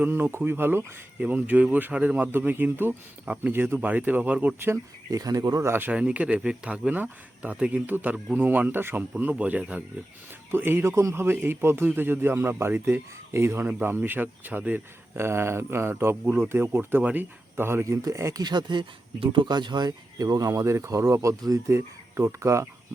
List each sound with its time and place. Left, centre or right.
0.0 s speech: right
1.2 s speech: right
5.1 s speech: right
5.6 s speech: right
5.9 s speech: centre; by 9.0 s right
9.1 s speech: centre
10.5 s speech: right
10.8 s speech: right
11.1 s speech: right
13.7 s speech: right
17.0 s speech: right
17.6 s speech: right
18.4 s speech: right